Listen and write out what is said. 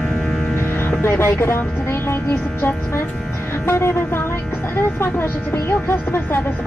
Very, very good afternoon, ladies and gentlemen. My name is Alex, and it's my pleasure to be your customer service.